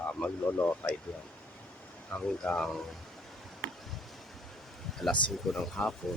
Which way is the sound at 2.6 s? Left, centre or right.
Centre.